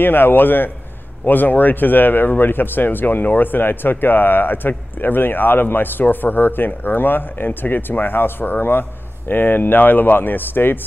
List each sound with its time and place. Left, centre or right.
0.0 s speech: left